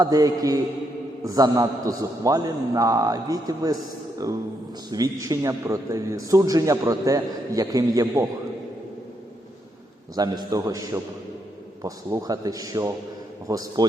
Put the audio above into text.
А деякі занадто зухвалі навіть свідчення про те, судження про те, яким є Бог. Замість того, щоб послухати, що Господь.